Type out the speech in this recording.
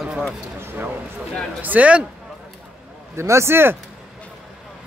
ألف عافية. حسين دماسي.